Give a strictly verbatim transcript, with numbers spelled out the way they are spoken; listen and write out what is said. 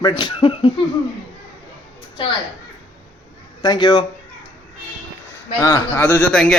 But ಚೆನ್ನಾಗಿದೆ. Thank you. ಹಾಂ, ಅದ್ರ ಜೊತೆ ಹಂಗೆ.